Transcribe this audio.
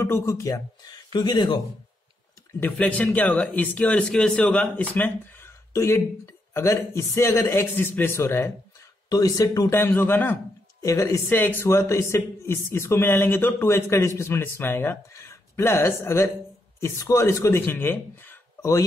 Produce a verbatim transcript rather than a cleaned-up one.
To क्यों किया? क्योंकि देखो डिफ्लेक्शन क्या होगा, इसके और इसकी वजह से होगा इसमें, तो ये अगर इससे अगर एक्स डिस्प्लेस हो रहा है तो इससे टू टाइम्स होगा ना, अगर इससे एक्स हुआ तो इससे इस, इसको मिला लेंगे तो टू एक्स का डिस्प्लेसमेंट इसमें आएगा। प्लस अगर इसको और इसको देखेंगे और।